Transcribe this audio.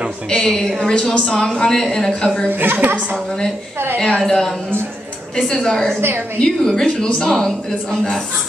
A original song on it and a cover of each other's song on it. And this is our new original song that is on that.